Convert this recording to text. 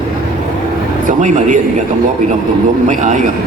สมัยมาเรียนก็ต้องบอกพี่น้องตรงๆไม่อายครับ